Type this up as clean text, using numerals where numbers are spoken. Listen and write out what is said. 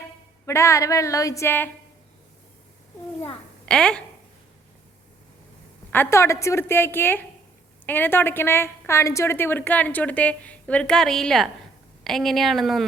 ഇവിടെ ആരെ വെള്ളം ഒഴിച്ചേ? ഏ, അത് തുടച്ച് വൃത്തിയാക്കിയേ. എങ്ങനെ തുടയ്ക്കണേ? കാണിച്ചു കൊടുത്തേ, ഇവർക്ക് കാണിച്ചു കൊടുത്തേ. ഇവർക്ക് അറിയില്ല എങ്ങനെയാണെന്നൊന്നും.